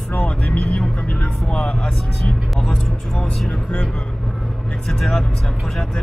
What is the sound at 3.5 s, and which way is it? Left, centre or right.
Speech, centre.